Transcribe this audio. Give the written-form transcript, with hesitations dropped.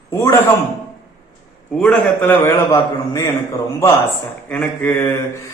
ஊடகத்துல வேலை பார்க்கணும்னு எனக்கு ரொம்ப ஆசை. எனக்கு.